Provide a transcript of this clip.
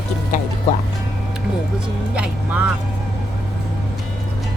กินไก่ดีกว่า หมูคือชิ้นใหญ่มาก